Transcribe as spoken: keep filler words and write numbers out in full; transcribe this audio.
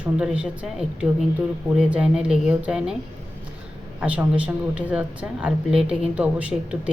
সুন্দর এসেছে, একটুও কিন্তু পুড়ে যায় না, লেগেও যায় নাই, আর সঙ্গে সঙ্গে উঠে যাচ্ছে। আর প্লেটে কিন্তু অবশ্যই একটু।